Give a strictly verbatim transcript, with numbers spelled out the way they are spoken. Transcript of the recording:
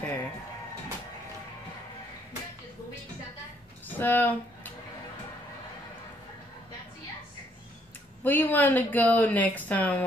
Okay. So, That's a yes. We want to go next time.